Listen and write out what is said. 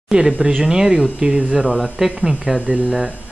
Togliere i prigionieri utilizzerò la tecnica del